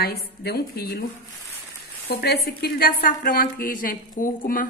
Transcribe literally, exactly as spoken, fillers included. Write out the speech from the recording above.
Deu um quilo. Comprei esse quilo de açafrão aqui, gente, cúrcuma.